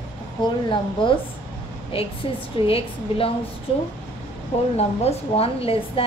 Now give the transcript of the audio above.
Whole numbers, x is to x belongs to whole numbers, 1 less than.